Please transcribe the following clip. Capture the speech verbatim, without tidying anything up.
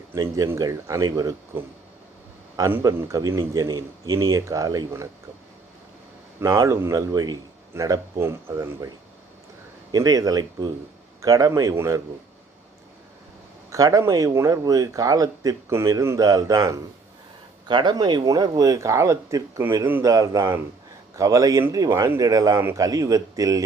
நெஞ்சங்கள் அனைவருக்கும் அன்பன் கவிநெஞ்சனின் இனிய காலை வணக்கம். நாளும் நல்வழி நடப்போம் அதன் வழி. இன்றைய தலைப்பு கடமை உணர்வு. கடமை உணர்வு காலத்திற்கும் இருந்தால்தான் கடமை உணர்வு காலத்திற்கும் இருந்தால்தான் கவலையின்றி வாழ்ந்திடலாம் கலியுகத்தில்.